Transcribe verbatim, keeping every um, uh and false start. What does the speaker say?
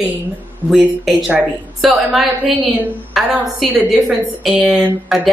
With H I V. So in my opinion, I don't see the difference in a